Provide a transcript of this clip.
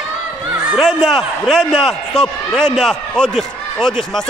Время, время, стоп, время, отдых, отдых.